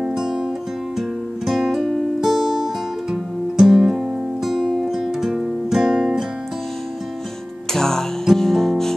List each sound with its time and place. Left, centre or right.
0.9 s music: centre
7.7 s music: centre